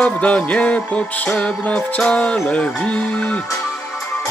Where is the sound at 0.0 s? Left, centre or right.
Left.